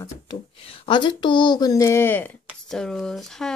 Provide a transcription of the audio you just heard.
아직도 근데 진짜로.